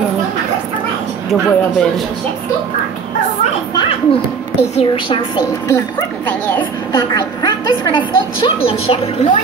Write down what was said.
Yo voy a ver. You shall see. The important thing is that I practice for the skate championship more.